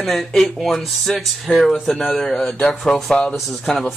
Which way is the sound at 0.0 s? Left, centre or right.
Centre.